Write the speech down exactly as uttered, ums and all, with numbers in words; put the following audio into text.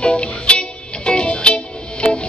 (no speech)